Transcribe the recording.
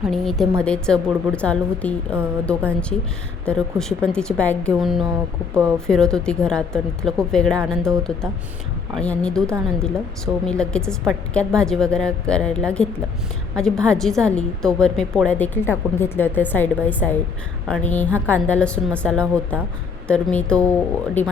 आणि इथे मध्येच बुडबुड चालू होती दोघांची. तर खुशी पण तिची बॅग घेऊन खूप फिरत होती घरात आणि तिला खूप वेगळा आनंद होत होता. आणि यांनी दूध आणून दिलं. सो मी लगेचच पटक्यात भाजी वगैरे करायला घेतलं. माझी भाजी झाली तोवर मी पोळ्या देखील टाकून घेतल्या होत्या side by side. आणि हा कांदा लसूण मसाला होता, तर मी तो.